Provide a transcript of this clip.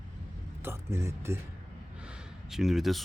Tatmin etti. Şimdi bir de su.